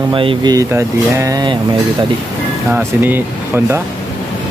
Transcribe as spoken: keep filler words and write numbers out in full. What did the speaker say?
Myvi tadi eh, Myvi tadi. Ha, sini Honda.